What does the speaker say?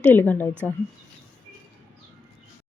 तेल घालायचं आहे.